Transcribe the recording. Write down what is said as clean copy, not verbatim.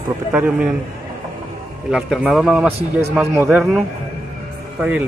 Propietario, miren, el alternador nada más sí ya es más moderno. Trae el